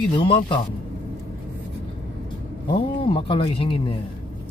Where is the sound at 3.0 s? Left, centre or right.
Left.